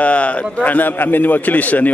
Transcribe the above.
Ameniwakilisha ni.